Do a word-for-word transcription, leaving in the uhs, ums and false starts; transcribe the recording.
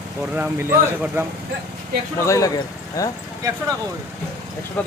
করলাম, মিলিয়ে করলাম, মজাই লাগে। হ্যাঁ, একশো টাকা। একশোটা।